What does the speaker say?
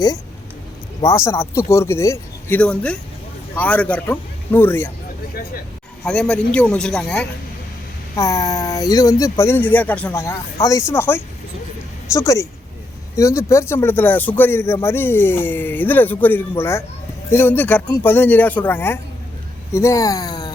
வாசனை அத்து கோர்க்குது. இது வந்து 6 கார்ட்டூன் 100 ரியால். அதே மாதிரி இங்கே ஒன்று வச்சுருக்காங்க. இது வந்து 15 ரியால் காட்ட சொன்னாங்க. அதை இஸ்மா ஹோய் சுக்கரி. இது வந்து பேர்ச்சம்பழத்தில் சுக்கரி இருக்கிற மாதிரி இதில் சுக்கரி இருக்கும் போல். இது வந்து கர்ட்டூன் 15 ரியால் சொல்கிறாங்க. இது.